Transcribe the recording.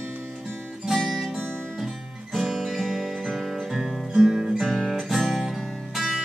(no speech)